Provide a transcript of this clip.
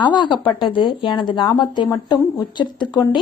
நாவாகப்பட்டது எனது நாமத்தை மட்டும் உச்சரித்துக் கொண்டே